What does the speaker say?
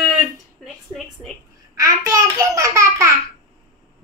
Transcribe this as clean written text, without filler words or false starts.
Next, next, next. Happy na, Papa.